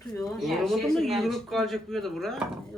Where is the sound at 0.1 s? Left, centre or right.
Centre.